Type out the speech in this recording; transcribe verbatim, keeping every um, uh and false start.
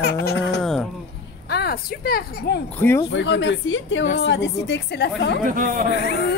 Ah, super. Bon, 그래요? Je vous remercie. Théo a décidé que c'est la fin.